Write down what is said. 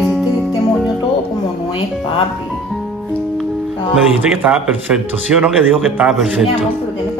Hiciste este moño todo como no es, papi. Me dijiste que estaba perfecto, ¿sí o no que dijo que estaba perfecto? Sí, mi amor, pero tienes que